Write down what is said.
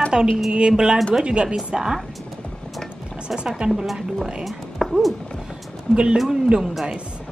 Atau dibelah dua juga bisa. Saya akan belah dua ya. Gelundung guys.